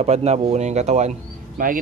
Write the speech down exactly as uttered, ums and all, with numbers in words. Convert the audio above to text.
Lapad na, buo na yung katawan. Makikita.